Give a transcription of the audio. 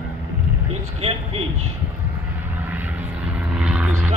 It's Kent Pietsch. His